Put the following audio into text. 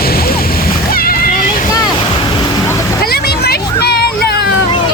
Hala, may marshmallow!